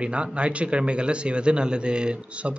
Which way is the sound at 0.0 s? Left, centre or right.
Right.